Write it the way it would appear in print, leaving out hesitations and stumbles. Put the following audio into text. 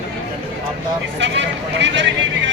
आमदार.